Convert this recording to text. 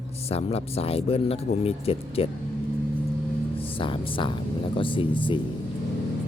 สำหรับสายเบิ้ลนะครับผมมี 77 33 แล้วก็ 44